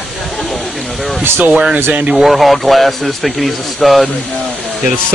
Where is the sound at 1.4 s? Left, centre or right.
Right.